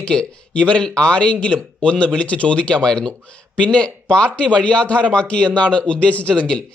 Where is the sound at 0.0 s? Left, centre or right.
Left.